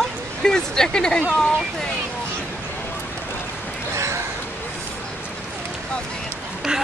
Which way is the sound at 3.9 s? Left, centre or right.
Right.